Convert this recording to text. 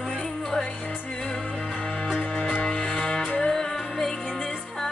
What you do. You're making this.